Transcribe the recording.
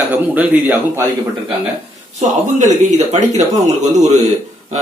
உடல் ரீதியாகவும் பாதிக்கப்பட்டிருக்காங்க. சோ அவங்களுக்கு இதை படிக்கிறப்ப அவங்களுக்கு வந்து ஒரு